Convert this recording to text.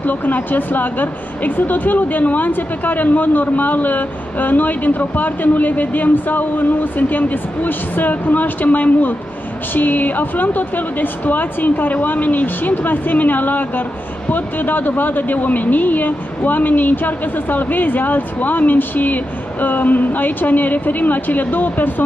Loc în acest lagăr. Există tot felul de nuanțe pe care în mod normal noi dintr-o parte nu le vedem sau nu suntem dispuși să cunoaștem mai mult. Și aflăm tot felul de situații în care oamenii și într-un asemenea lagăr pot da dovadă de omenie, oamenii încearcă să salveze alți oameni și aici ne referim la cele două persoane.